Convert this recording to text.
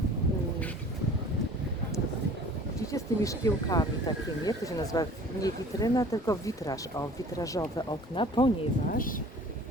Widzicie, z tymi szkiełkami takimi, jak to się nazywa? Nie witryna, tylko witraż, o, witrażowe okna, ponieważ